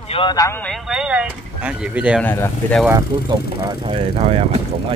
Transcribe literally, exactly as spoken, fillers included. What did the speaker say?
Vừa tặng miễn phí đi. Đó, vậy video này là video cuối cùng rồi, thôi thì thôi mình cũng.